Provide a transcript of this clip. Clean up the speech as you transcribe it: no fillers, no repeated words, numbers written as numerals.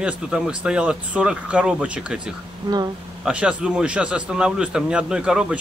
Месту там их стояло 40 коробочек этих. Ну. А сейчас думаю, сейчас остановлюсь, там ни одной коробочки.